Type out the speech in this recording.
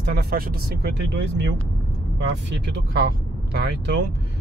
Está na faixa dos 52 mil a FIPE do carro, tá? Então,